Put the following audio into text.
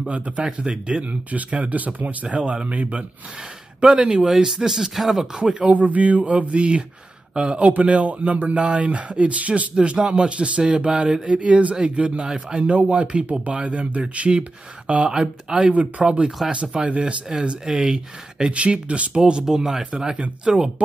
But the fact that they didn't just kind of disappoints the hell out of me. But anyways, this is kind of a quick overview of the Opinel number 9. It's just, there's not much to say about it. It is a good knife. I know why people buy them. They're cheap. I would probably classify this as a cheap disposable knife that I can throw a